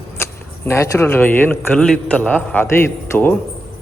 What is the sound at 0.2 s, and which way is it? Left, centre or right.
A man's voice, centre.